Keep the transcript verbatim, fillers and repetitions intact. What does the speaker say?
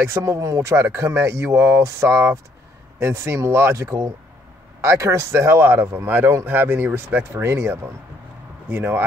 Like, some of them will try to come at you all soft and seem logical. I curse the hell out of them. I don't have any respect for any of them. You know, I